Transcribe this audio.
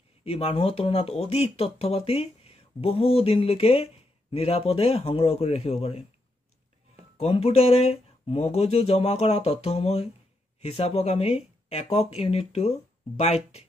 ই মানুহৰ তুলনাত অধিক তথ্য পাতি বহু দিনলৈকে নিৰাপদে সংগ্ৰহ কৰি ৰাখিব পাৰে। কম্পিউটাৰে মগজু জমা কৰা তথ্যসমূহ হিচাপক আমি একক ইউনিটটো বাইট।